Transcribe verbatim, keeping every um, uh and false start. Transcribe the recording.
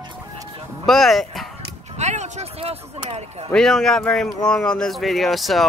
But I don't trust the houses in Attica. We don't got very long on this video, so.